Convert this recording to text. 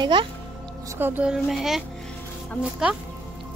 उसका उधर में है हम लोग का।